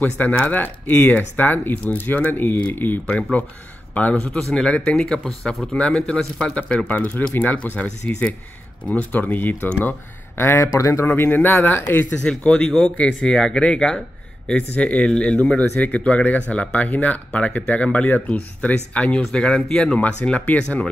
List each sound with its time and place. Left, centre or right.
0.0 s speech: left
3.2 s a man's voice: left
4.2 s speech: centre; by 12.2 s left
12.2 s speech: centre